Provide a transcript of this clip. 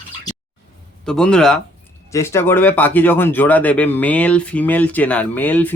তো বন্ধুরা, চেষ্টা করবে পাখি যখন জোড়া দেবে মেল ফিমেল চেনার, মেল।